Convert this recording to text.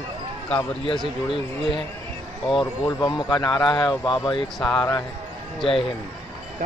कांवरिया से जुड़े हुए हैं और बोल बम का नारा है और बाबा एक सहारा है। जय हिंद।